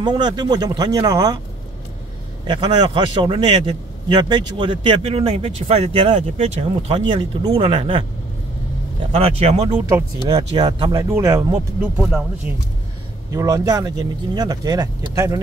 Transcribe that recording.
Mong nó tôi mua cho một thói nhiên nó. Khả năng khó sầu nó nè thì giờ bé chú thì tiền bé lúc này bé chỉ phải tiền là thì bé chẳng một thói nhiên thì tụi đu nó nè nè. Khả năng chỉ mất đu trâu chỉ là chỉ thăm lại đu là mất đu phun nào nó chỉ nhiều lần ra là chỉ nhớ được cái này thì thay nó.